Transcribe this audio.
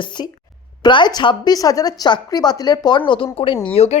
প্রায় 26,000-এর চাকরি বাতিলের পর নতুন করে নিয়োগের।